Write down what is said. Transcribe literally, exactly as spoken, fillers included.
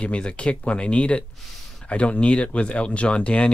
Give me the kick when I need it. I don't need it with Elton John Daniel.